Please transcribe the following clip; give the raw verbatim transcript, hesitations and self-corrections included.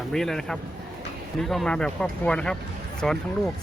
แบบนี้เลยนะครับ นี่ก็มาแบบครอบครัวนะครับ สอนทั้งลูก